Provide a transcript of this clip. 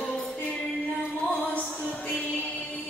ಜ್ಯೋತಿರ್ನಮೋಸ್ತುತೆ.